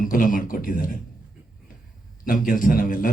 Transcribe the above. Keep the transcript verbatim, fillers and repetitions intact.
ಅನುಕೂಲ ಮಾಡಿಕೊಟ್ಟಿದ್ದಾರೆ. ನಮ್ಮ ಕೆಲಸ ನಾವೆಲ್ಲ.